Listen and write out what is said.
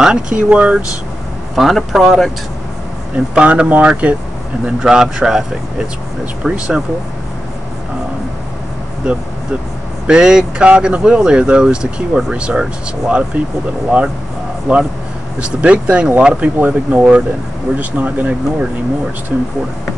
Find keywords, find a product, and find a market, and then drive traffic. It's pretty simple. The big cog in the wheel there, though, is the keyword research. It's a lot of people that it's the big thing a lot of people have ignored, and we're just not going to ignore it anymore. It's too important.